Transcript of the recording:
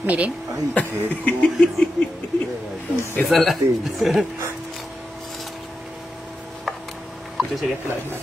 Miren. Ay, qué Esa es la... Entonces sería que la dejen.